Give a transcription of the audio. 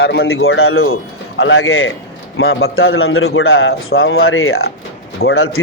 6 మంది గోడాలు, అలాగే మా భక్తాదులందరూ కూడా స్వామివారి గోడాలు.